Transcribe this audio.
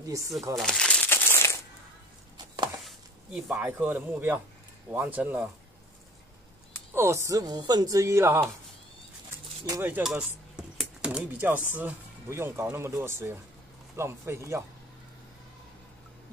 第四颗了，100颗的目标完成了1/25了哈。因为这个泥比较湿，不用搞那么多水了，浪费药。